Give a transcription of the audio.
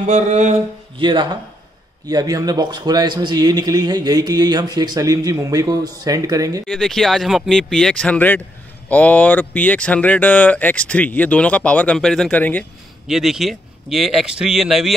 Number ये रहा, ये अभी हमने बॉक्स खोला है, इसमें से यही निकली है, यही की यही हम शेख सलीम जी मुंबई को सेंड करेंगे। ये देखिए आज हम अपनी PX100 और PX100 X3 ये दोनों का पावर कंपैरिजन करेंगे। ये देखिए ये X3 ये नवी।